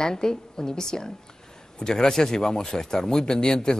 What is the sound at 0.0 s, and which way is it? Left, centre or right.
Speech, left.